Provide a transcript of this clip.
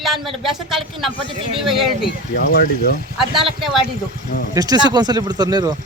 ಇಲ್ಲ ಅಂದಮೇಲೆ ಬೇಸಗೆ ಕಾಲಕ್ಕೆ ನಮ್ಮ ಪದ್ಧತಿ ನೀವೇ ಹೇಳ್ದಿ. ಯಾವ ವಾರ್ಡ್ ಇದು? 14ನೇ ವಾರ್ಡಿದು. ಎಷ್ಟು ದಿವಸಕ್ಕೆ ಒಂದ್ಸಲಿ ಬಿಡ್ತಾರೆ ನೀರು?